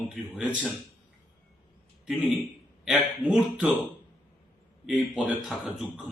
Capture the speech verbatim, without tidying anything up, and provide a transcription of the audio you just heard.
হয়েছেন, তিনি এক মুহূর্ত এই পদে থাকার যোগ্য।